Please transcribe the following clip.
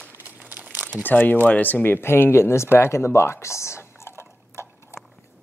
I can tell you what, it's going to be a pain getting this back in the box.